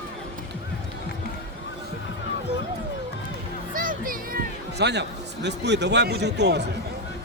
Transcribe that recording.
Саня, не спи, давай будь готовий.